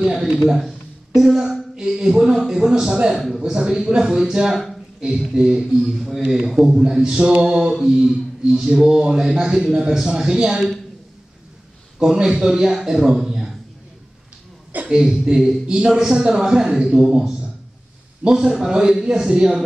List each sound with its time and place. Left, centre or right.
0.0 s a sound: centre
2.4 s speech: centre
12.0 s speech: centre
14.9 s speech: centre